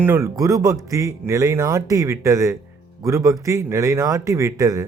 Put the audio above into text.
என்னுள் குருபக்தி நிலைநாட்டி விட்டது. குருபக்தி நிலைநாட்டி விட்டது.